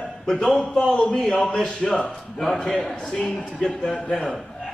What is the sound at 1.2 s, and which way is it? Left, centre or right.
Speech, centre.